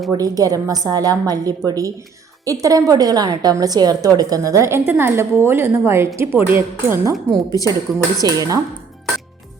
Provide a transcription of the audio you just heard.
പൊടി, ഗരം മസാല, മല്ലിപ്പൊടി, ഇത്രയും പൊടികളാണ് കേട്ടോ നമ്മൾ ചേർത്ത് കൊടുക്കുന്നത്. എന്നിട്ട് നല്ലപോലെ ഒന്ന് വഴറ്റി പൊടിയൊക്കെ ഒന്ന് മൂപ്പിച്ചെടുക്കും കൂടി ചെയ്യണം.